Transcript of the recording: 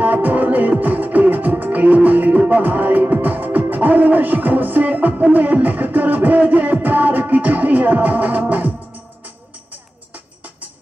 बोले चुपके चुपके नीर बहाए और अश्कों से अपने लिख कर भेजे प्यार की चिट्ठियां।